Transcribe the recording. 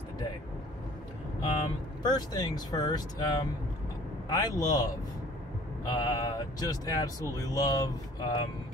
The day. First things first, I love, just absolutely love.